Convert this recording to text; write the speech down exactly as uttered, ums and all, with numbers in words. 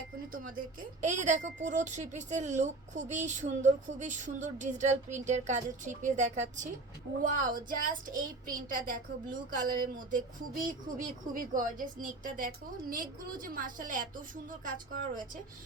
এখনই তোমাদেরকে। এই যে দেখো, পুরো থ্রি পিসের লুক খুবই সুন্দর, খুবই সুন্দর ডিজিটাল প্রিন্টের কাজের থ্রি পিস দেখাচ্ছি। ওয়াও, জাস্ট এই প্রিন্টটা দেখো, ব্লু কালারের মধ্যে খুবই খুবই খুবই গর্জিয়াস। নেকটা দেখো, নেকগুলো যে মার্শালে এত সুন্দর কাজ করা রয়েছে।